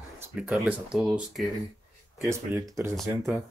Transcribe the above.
Explicarles a todos qué es Proyecto 360.